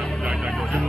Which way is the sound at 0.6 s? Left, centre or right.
Centre.